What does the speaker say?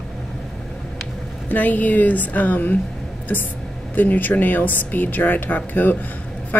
And I use the Nutrinails Speed Dry Top Coat.